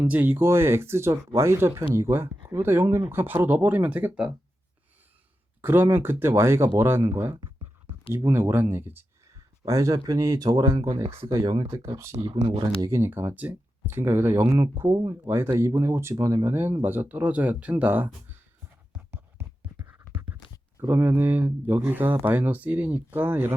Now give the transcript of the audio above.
이제 이거의 y절편이 이거야. 여기다 0 넣으면 그냥 바로 넣어버리면 되겠다. 그러면 그때 y가 뭐라는 거야? 2분의 5란 얘기지. y절편이 저거라는 건 x가 0일 때 값이 2분의 5란 얘기니까, 맞지? 그러니까 여기다 0 넣고 y에다 2분의 5 집어넣으면은 마저 떨어져야 된다. 그러면은 여기가 마이너스 1이니까 얘랑.